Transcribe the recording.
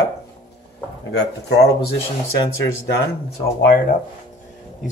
I got the throttle position sensors done. It's all wired up.